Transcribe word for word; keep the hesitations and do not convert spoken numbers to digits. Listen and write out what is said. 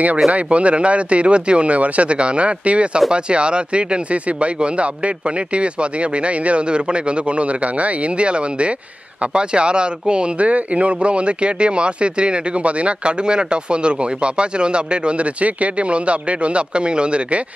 அப்படின்னா இப்போ வந்து ரெண்டாயிரத்தி இருபத்தி ஒன்று வருஷத்துக்கான TVS Apache R R three ten C C bike வந்து அப்டேட் பண்ணி டிவிஎஸ் பார்த்தீங்க அப்படின்னா இந்தியாவில் வந்து விற்பனைக்கு வந்து கொண்டு வந்திருக்காங்க. இந்தியாவில் வந்து அப்பாச்சி ஆர்ஆருக்கும் வந்து இன்னொரு புறம் வந்து KTM RC three நெட்டுக்கும் பார்த்தீங்கன்னா கடுமையான டஃப் வந்துருக்கும். இப்போ அப்பாச்சியில் வந்து அப்டேட் வந்துருச்சு, கேடிஎம்ல வந்து அப்டேட் வந்து அப்கமிங்கில் வந்து இருக்குது.